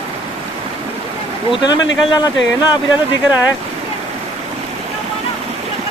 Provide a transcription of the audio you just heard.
तो उतने में निकल जाना चाहिए ना, अभी जैसे दिख रहा है।